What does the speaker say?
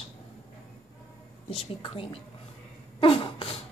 It should be creamy.